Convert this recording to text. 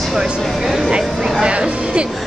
Of course, I freaked out.